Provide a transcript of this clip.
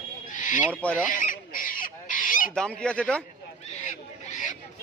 নর পায়রা। কি দাম কি আছে এটা?